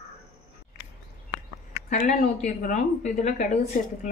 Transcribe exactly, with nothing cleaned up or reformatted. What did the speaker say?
கடலெண்ணெய் ஊற்றிருக்கிறோம். இப்போ இதில் கடுகு சேர்த்துக்கலாம்.